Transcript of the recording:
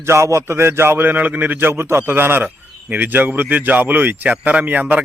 Job వస్తుంది, job లేని వాళ్ళకి నిరుద్యోగ భృతి వస్తుంది అన్నారు. నిరుద్యోగ భృతి జాబులు ఇచ్చేస్తారా మీ అందరికి?